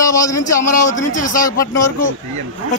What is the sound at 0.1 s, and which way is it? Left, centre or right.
Speech, centre.